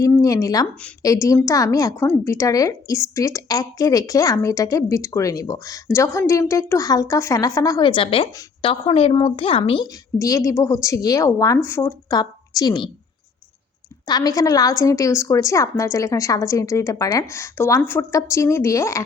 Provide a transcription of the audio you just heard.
ডিম নিয়ে নিলাম। এই ডিমটা আমি এখন বিটারের স্পিড একে রেখে আমি এটাকে বিট করে নিব। যখন ডিমটা একটু হালকা ফেনা ফেনা হয়ে যাবে তখন এর মধ্যে আমি দিয়ে দিব হচ্ছে গিয়ে 1/4 কাপ চিনি। তা আমি এখানে লাল চিনিটা ইউজ করেছি, আপনারা চাইলে এখানে সাদা চিনিটা দিতে পারেন। তো 1/4 কাপ চিনি দিয়ে।